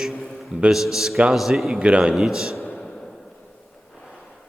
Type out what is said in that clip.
Bez skazy i granic.